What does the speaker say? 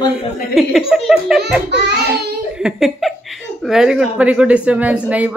Very good, परी को disturbance नहीं।